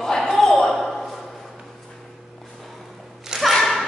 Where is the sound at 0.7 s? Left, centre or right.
Centre.